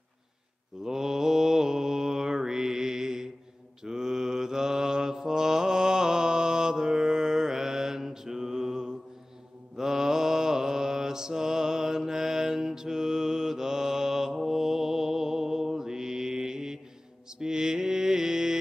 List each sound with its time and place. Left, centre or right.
0.8 s mantra: centre